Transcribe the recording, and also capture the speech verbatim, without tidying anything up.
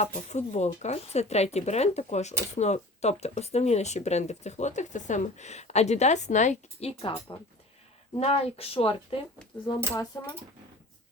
Футболка, це третій бренд, також основ... тобто основні наші бренди в цих лотах — це саме Adidas, Nike і Kappa. Nike шорти з лампасами.